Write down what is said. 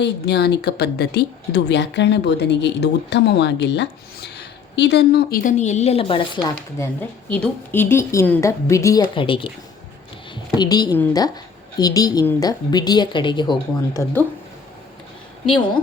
ವೈಜ್ಞಾನಿಕ ಪದ್ಧತಿ ಇದು ವ್ಯಾಕರಣ ಬೋಧನೆಗೆ ಇದು ಉತ್ತಮವಾಗಿಲ್ಲ. ಇದನ್ನು ಎಲ್ಲೆಲ್ಲ ಬಳಸಲಾಗ್ತದೆ ಅಂದರೆ, ಇದು ಇಡಿಯಿಂದ ಬಿಡಿಯ ಕಡೆಗೆ, ಇಡಿಯಿಂದ ಬಿಡಿಯ ಕಡೆಗೆ ಹೋಗುವಂಥದ್ದು. ನೀವು.